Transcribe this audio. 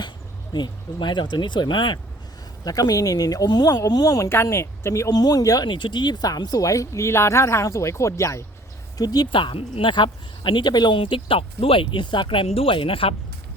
นี่ลูกไม้ดอกตัวนี้สวยมาก แล้วก็มีนี่นี่อมม่วงอมม่วงเหมือนกันเนี่ยจะมีอมม่วงเยอะนี่ชุดที่23สวยลีลาท่าทางสวยโคตรใหญ่ ชุด23นะครับ อันนี้จะไปลง TikTok ด้วย Instagram ด้วยนะครับ